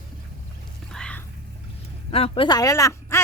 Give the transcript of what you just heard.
อ้าว ไปใสแล้วล่ะ